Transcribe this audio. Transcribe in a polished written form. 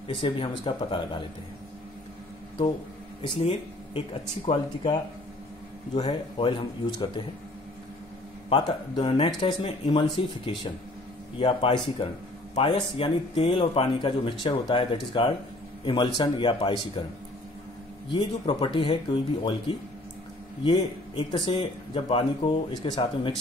इससे भी हम इसका पता लगा लेते हैं। तो इसलिए एक अच्छी क्वालिटी का जो है ऑयल हम यूज करते हैं। नेक्स्ट है इसमें इमल्सिफिकेशन या पायसीकरण। पायस यानी तेल और पानी का जो मिक्सचर होता है that is called emulsion या पायसीकरण। ये जो प्रॉपर्टी है कोई भी ऑयल की, ये एक तरह से जब पानी को इसके साथ में मिक्स